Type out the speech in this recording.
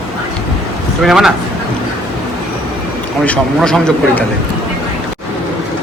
তুমি নেবে না? আমি মনোসংযোগ করি তাহলে।